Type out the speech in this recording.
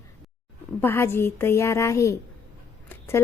भाजी तयार आहे. चला.